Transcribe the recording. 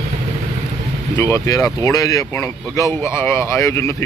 જો અત્યારે આ તોડે છે, પણ અગાઉ આયોજન નથી.